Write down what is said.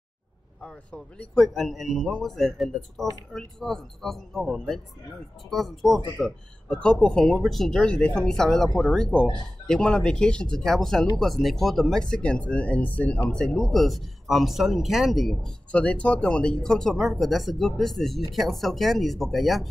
All right, so really quick, and what was it? In the 2000, early 2000, 2000, no, 19, 2012, that a couple from Woodbridge, New Jersey, they from Isabela, Puerto Rico. They went on vacation to Cabo San Lucas, and they called the Mexicans in St. Lucas selling candy. So they taught them when you come to America, that's a good business. You can't sell candies, porque allá.